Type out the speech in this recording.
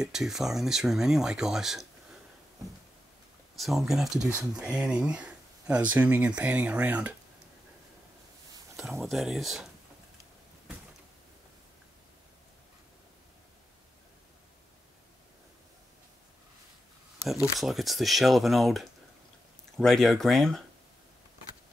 Get too far in this room anyway, guys. So I'm going to have to do some panning, zooming and panning around. I don't know what that is. That looks like it's the shell of an old radiogram.